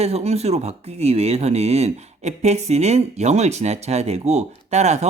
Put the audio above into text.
음수로 바꾸기 위해서는 fx는 0을 지나쳐야 되고 따라서.